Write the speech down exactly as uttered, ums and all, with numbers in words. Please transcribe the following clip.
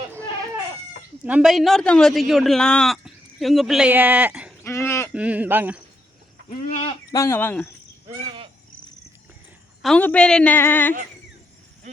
நம்ம இன்னொருத்தவங்கள தூக்கி விடலாம், இவங்க பிள்ளைய. ம் வாங்க வாங்க வாங்க. அவங்க பேர் என்ன?